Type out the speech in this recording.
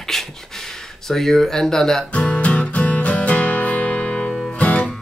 So you end on that.